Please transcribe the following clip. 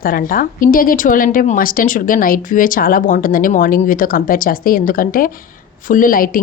చేస్తారంట. India gate చూడాలంటే must and షుడ్గా night view చాలా బాగుంటుందండి మార్నింగ్ వ్యూతో కంపేర్ చేస్తే. ఎందుకంటే ఫుల్ లైటింగ్.